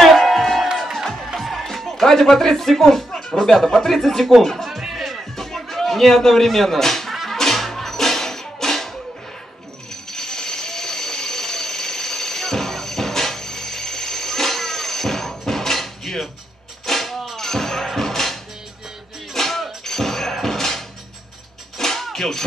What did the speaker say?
Давайте по 30 секунд, ребята, по 30 секунд. Не одновременно. Yeah. Kill.